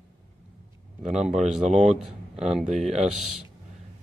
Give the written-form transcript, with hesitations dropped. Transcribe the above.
The number is the load and the S.